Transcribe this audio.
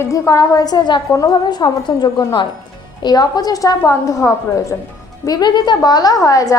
বৃদ্ধি করা হয়েছে, যা কোনোভাবেই সমর্থনযোগ্য নয়। এই অপচেষ্টা বন্ধ হওয়া প্রয়োজন। বিবৃতিতে বলা হয়,